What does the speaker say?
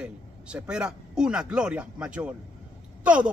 Se espera una gloria mayor. Todo.